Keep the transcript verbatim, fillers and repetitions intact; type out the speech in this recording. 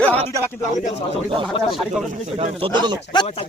চোদ্দ।